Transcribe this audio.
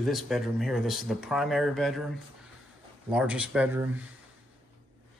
This bedroom here, this is the primary bedroom, largest bedroom.